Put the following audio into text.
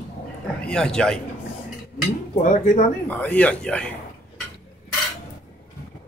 Ay, ay, ay. Kuha kita ni. Ay, ay, ay.